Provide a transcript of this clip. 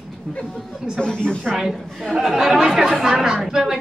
Some of you have tried. It always gets a murmur. But like.